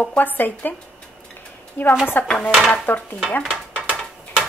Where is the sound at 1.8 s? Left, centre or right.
Left.